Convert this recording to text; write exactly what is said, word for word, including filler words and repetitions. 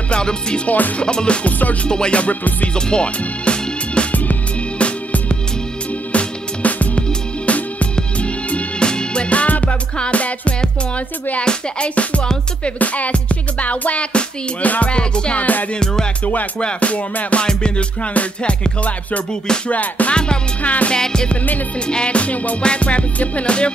Out M C's heart. I'm a lyrical surgeon the way I rip M Cs apart. When our verbal combat transforms, it reacts to H two O and sulfuric acid triggered by whack M Cs. When our verbal combat interact, the whack rap format, mind benders counter attack and collapse your booby trap. My verbal combat is a menacing action where whack rappers get put in a lyrical